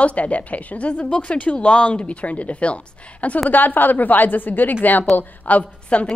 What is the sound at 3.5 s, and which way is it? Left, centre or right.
A woman's voice, left.